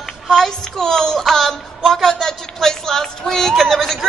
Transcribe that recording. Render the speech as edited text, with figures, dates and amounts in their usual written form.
High school walkout that took place last week, and there was a group.